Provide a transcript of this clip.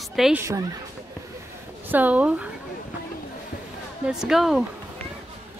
Station. So, let's go.